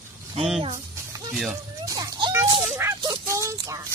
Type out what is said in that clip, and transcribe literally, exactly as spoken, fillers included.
Hmm. Iya.